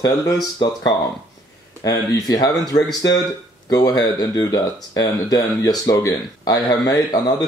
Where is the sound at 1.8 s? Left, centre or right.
Centre.